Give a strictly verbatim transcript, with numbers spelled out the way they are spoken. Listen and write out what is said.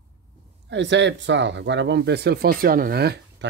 É isso aí, pessoal. Agora vamos ver se ele funciona, né? Tá.